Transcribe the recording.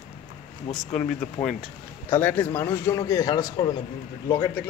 What's gonna be the point? তাহলে at least মানুষজন ওকে harass করবে না, লকেট দেখলে।